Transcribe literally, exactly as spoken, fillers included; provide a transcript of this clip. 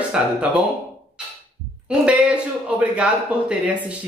Gostado, tá bom? Um beijo, obrigado por terem assistido.